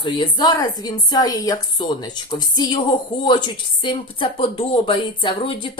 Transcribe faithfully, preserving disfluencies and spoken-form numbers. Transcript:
Зараз він сяє, як сонечко, всі його хочуть, всім це подобається, вроді.